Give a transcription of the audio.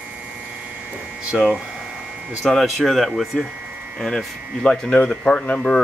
So just thought I'd share that with you. And if you'd like to know the part number